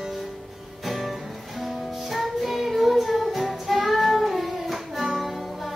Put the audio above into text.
ฉันไม่รู้จะว่าเธอหรือเปล่า